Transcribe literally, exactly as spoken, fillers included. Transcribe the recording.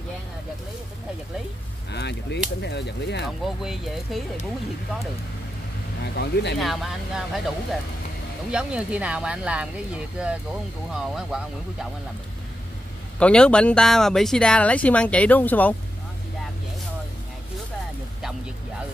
Gian vật lý tính theo vật lý. À, vật lý tính theo vật lý ha. Còn vô quy về khí thì muốn gì cũng có được. À, còn dưới này khi nào mà anh phải đủ kìa. Cũng giống như khi nào mà anh làm cái việc của ông cụ Hồ á, hoặc ông Nguyễn Phú Trọng anh làm được. Còn như bệnh ta mà bị sida là lấy xi măng trị đúng không sư phụ? Đó, sida cũng dễ thôi. Ngày trước á, giật chồng giật vợ.